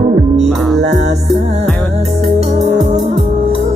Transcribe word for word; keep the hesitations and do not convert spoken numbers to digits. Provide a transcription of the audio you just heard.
Là xa xôi.